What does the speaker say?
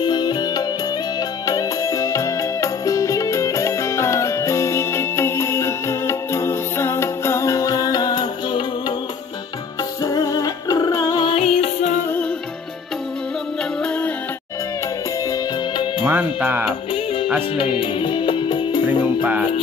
Ati iki dudu saka watu, sek ra iso tulung. Mantap, asli Premium 4.